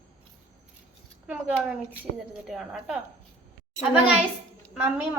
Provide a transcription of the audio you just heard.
നമുക്ക് ഒന്ന് മിക്സ് ചെയ്തെടുത്തിട്ട് കാണാം കേട്ടോ. അപ്പൊ ഗൈസ്, മമ്മി.